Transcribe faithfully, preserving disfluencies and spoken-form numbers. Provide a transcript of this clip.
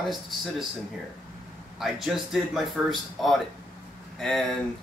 Honest citizen here. I just did my first audit, and